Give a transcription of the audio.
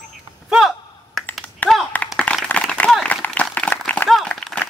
4, 2, 1, go.